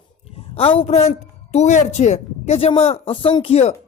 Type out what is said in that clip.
આ ઉપરાંત તુવેર છે કે જેમાં અસંખ્ય.